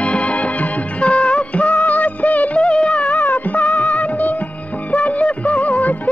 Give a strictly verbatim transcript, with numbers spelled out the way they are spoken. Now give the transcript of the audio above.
आँखों से लिया पानी, पलकों।